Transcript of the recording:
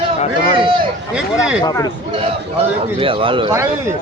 આ તમારું? 21. પાપડી. બે વાલો. 22.